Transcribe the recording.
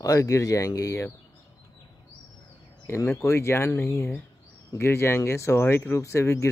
और गिर जाएंगे ये। अब इनमें कोई जान नहीं है, गिर जाएंगे, स्वाभाविक रूप से भी गिर।